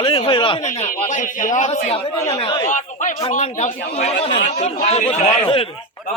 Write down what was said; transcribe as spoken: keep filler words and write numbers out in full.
เลยไฟล่ะ เสียเสียไปด้วยนั่นน่ะ นั่งนั่งดับนั่น บ่ถอดเลย